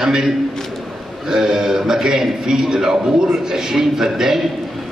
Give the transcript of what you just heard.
نعمل مكان في العبور 20 فدان.